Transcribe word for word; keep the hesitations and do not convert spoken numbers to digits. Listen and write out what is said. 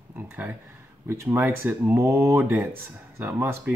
okay, which makes it more dense. So it must be